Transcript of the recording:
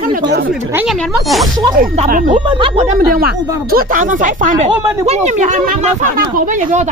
Ɛnyɛ mi ma so da mo. Abɔ dɛm den wa 2500. Wonyi mi ma fa ma kɔ wobɛnya bi.